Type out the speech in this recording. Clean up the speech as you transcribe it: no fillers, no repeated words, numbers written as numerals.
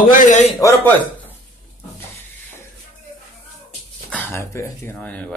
Güey, ahí, ahora pues. Ay, pero es que no.